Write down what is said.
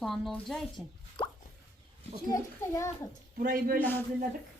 Soğanlı olacağı için. Şeye de yağ. Burayı böyle hazırladık.